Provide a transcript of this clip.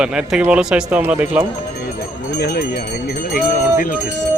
এর থেকে বড় সাইজ তো আমরা দেখলাম। এই দেখেন, এগুলি হলো এগুলি অরিজিনাল খিস্তি।